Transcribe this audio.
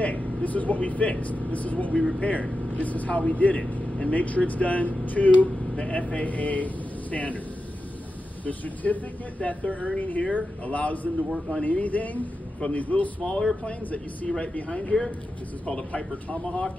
Hey, this is what we fixed. This is what we repaired. This is how we did it. And make sure it's done to the FAA standard. The certificate that they're earning here allows them to work on anything from these little small airplanes that you see right behind here. This is called a Piper Tomahawk.